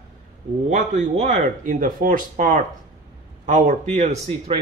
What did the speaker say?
What we wired in the first part, our PLC